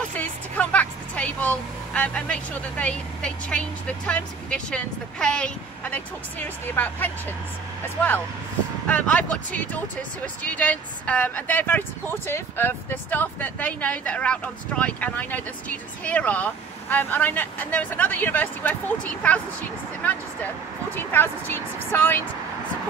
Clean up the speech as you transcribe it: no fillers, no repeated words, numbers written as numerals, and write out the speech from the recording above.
Bosses to come back to the table and make sure that they change the terms and conditions, the pay, and they talk seriously about pensions as well. I've got two daughters who are students, and they're very supportive of the staff that they know that are out on strike, and I know that students here are. And I know, and there was another university where 14,000 students, is in Manchester, 14,000 students have signed support.